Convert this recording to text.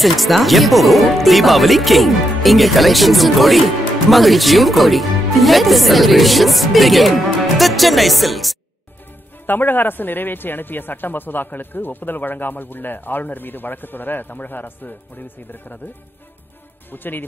Silks தான் எப்பவும் Deepavali king. இங்க கலெக்ஷன்ஸும் கோடி, மகிழ்ச்சியும் கோடி. Let the celebrations begin. The Chennai Silks. தமிழக அரசு நிறைவேற்றி அனுப்பிய சட்ட மசோதாக்களுக்கு ஒப்புதல் வழங்காமல் உள்ள ஆளுநர் மீது வழக்கு தொடர தமிழக அரசு முடிவு செய்திருக்கிறது. உச்சநீதி.